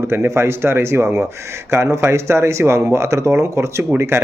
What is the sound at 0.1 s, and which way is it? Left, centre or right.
Speech, right.